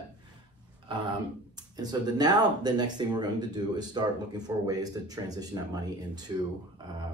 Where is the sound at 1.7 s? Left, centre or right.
Centre.